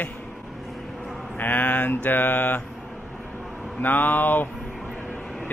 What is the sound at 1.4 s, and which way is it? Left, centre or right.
Speech, left.